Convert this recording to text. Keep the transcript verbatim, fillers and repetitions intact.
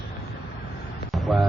Qua.